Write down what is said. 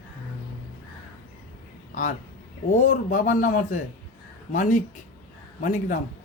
আর ওর বাবার নাম হচ্ছে মানিক, মানিক রাম।